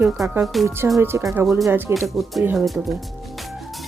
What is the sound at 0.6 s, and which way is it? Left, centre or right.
Speech, right.